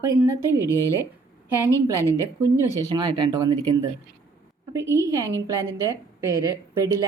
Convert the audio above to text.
അപ്പോൾ ഇന്നത്തെ വീഡിയോയിൽ ഹാങ്ങിങ് പ്ലാന്റിന്റെ കുഞ്ഞു വിശേഷങ്ങളായിട്ടാണ് കേട്ടോ വന്നിരിക്കുന്നത്. അപ്പോൾ ഈ ഹാങ്ങിങ് പ്ലാന്റിന്റെ പേര് പെഡില.